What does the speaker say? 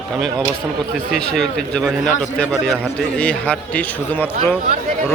আমি অবস্থান করতেছি সেই ঐতিহ্যবাহী নাটোর তেবাড়িয়া হাটে। এই হাটটি শুধুমাত্র